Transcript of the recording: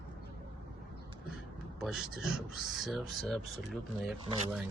Бачите, що все абсолютно як новеньке.